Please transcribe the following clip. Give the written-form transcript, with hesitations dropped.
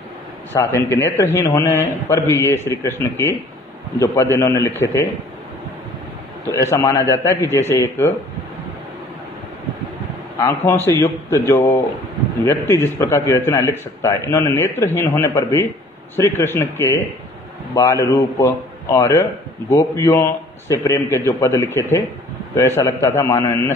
साथ इनके नेत्रहीन होने पर भी ये श्री कृष्ण की जो पद इन्होंने लिखे थे, तो ऐसा माना जाता है कि जैसे एक आंखों से युक्त जो व्यक्ति जिस प्रकार की रचना लिख सकता है, इन्होंने नेत्रहीन होने पर भी श्री कृष्ण के बाल रूप और गोपियों से प्रेम के जो पद लिखे थे, तो ऐसा लगता था मानो इन्होंने।